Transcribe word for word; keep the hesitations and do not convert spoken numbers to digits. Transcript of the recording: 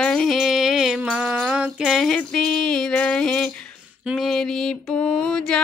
रहे, माँ कहती रहे मेरी पूजा।